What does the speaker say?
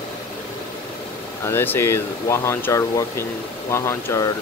And this is 100 working 100.